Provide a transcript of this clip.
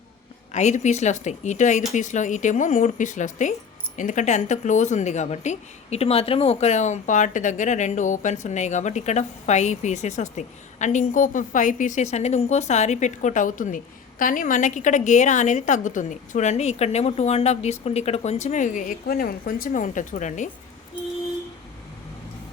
5 పీసులు వస్తాయి. ఇటు 5 పీసులు, ఇటేమో 3 పీసులు వస్తాయి. ఎందుకంటే అంత క్లోజ్ ఉంది కాబట్టి. ఇటు మాత్రము ఒక పార్ట్ దగ్గర 2 ఓపెన్స్ ఉన్నాయి కాబట్టి ఇక్కడ 5 పీసెస్ వస్తాయి. అండ్ ఇంకో 5 పీసెస్ అనేది ఇంకో సారీ పెట్టుకోట అవుతుంది. కానీ మనకి ఇక్కడ గేరా అనేది తగ్గుతుంది. చూడండి, ఇక్కడనేమో 2.5 తీసుకుంటే ఇక్కడ కొంచెమే ఎక్కువనే కొంచెమే ఉంటుంది చూడండి.